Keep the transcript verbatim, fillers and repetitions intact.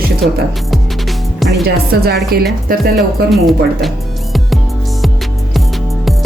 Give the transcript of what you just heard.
होतात आणि जास्त जाड केल्या तर त्या लवकर मऊ पडतात.